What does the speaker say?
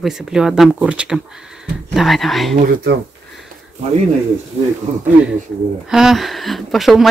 Высыплю, отдам курочкам. Давай, давай. Ну, может, там малина есть? Малину собирать. А, пошел.